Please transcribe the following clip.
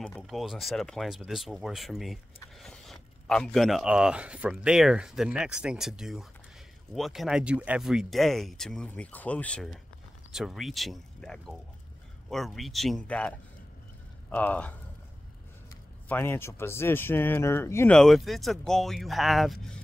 Up with goals and set up plans, but this is what works for me. I'm gonna, from there, the next thing to do, what can I do every day to move me closer to reaching that goal or reaching that financial position? Or, you know, if it's a goal you have.